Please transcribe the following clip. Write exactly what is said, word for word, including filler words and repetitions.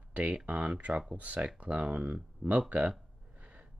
Update on Tropical Cyclone Mocha.